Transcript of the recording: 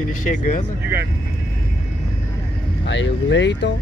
Chegando. Aí o Gleiton.